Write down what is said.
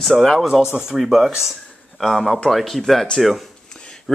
So that was also $3. I'll probably keep that too.